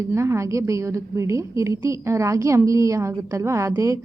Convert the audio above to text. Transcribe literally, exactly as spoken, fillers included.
ಇದನ್ನ ಹಾಗೆ ಬೇಯೋದಕ್ಕೆ ಬಿಡಿ. ಈ ರೀತಿ ರಾಗಿ ಅಂಬ್ಲಿ ಆಗುತ್ತಲ್ವ, ಅದೇ.